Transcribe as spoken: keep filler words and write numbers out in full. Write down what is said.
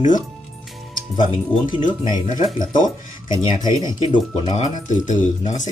Nước và mình uống cái nước này nó rất là tốt. Cả nhà thấy này, cái đục của nó nó từ từ nó sẽ.